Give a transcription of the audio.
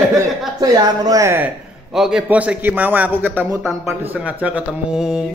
Saya ngono ae. Oke bos, iki mau aku ketemu tanpa disengaja ketemu.